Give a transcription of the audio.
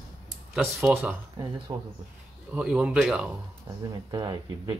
Just force ah. Yeah, just force open. Oh, it won't break ah. Doesn't matter lah, if you break.